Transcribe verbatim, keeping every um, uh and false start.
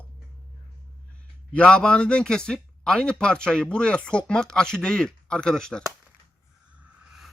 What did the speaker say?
Yabaniden kesip aynı parçayı buraya sokmak aşı değil arkadaşlar.